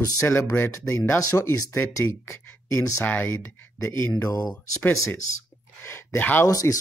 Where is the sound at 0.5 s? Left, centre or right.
Left.